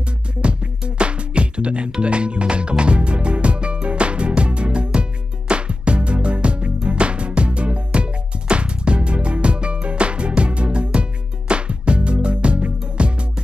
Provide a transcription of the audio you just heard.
E to the M to the N U L, come on.